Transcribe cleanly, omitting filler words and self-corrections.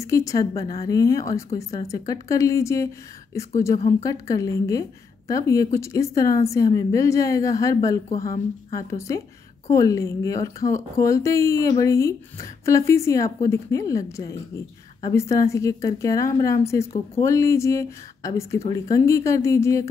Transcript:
इसकी छत बना रहे हैं और इसको इस तरह से कट कर लीजिए। इसको जब हम कट कर लेंगे तब ये कुछ इस तरह से हमें मिल जाएगा। हर बल को हम हाथों से खोल लेंगे और खोलते ही ये बड़ी ही फ्लफ़ी सी आपको दिखने लग जाएगी। अब इस तरह से एक करके आराम आराम से इसको खोल लीजिए। अब इसकी थोड़ी कंघी कर दीजिए।